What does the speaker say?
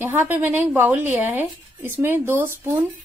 यहाँ पे मैंने एक बाउल लिया है, इसमें 2 स्पून